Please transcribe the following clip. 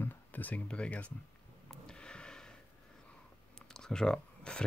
Til syngebevegelsen. Skal vi sjå.